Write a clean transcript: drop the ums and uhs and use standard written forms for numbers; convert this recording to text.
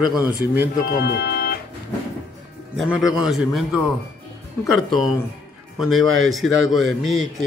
Reconocimiento como, dame un reconocimiento, un cartón, donde iba a decir algo de mí,